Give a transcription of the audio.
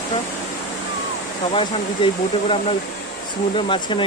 সবাই স্নান করছে এই বোটে করে আমরা সমুদ্রের মাঝখানে।